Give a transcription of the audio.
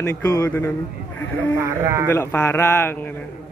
Niku tenan. Delok barang. Delok barang.